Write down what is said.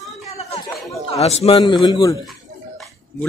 आसमान में बिल्कुल।